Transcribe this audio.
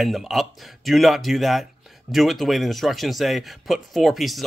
Them up. Do not do that. Do it the way the instructions say. Put 4 pieces.